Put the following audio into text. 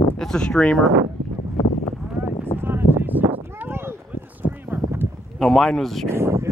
It's a streamer. No, mine was a streamer.